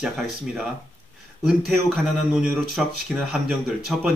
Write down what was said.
시작하겠습니다. 은퇴 후 가난한 노년으로 추락시키는 함정들. 첫 번째.